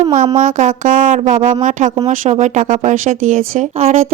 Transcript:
মামা, কাকা আর বাবা মা, ঠাকুমা সবাই টাকা পয়সা দিয়েছে। আর এত